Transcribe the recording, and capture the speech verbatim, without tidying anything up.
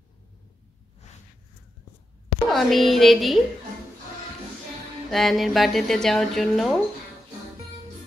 আমি রেডি রায়ানের বার্থডেতে যাওয়ার জন্য।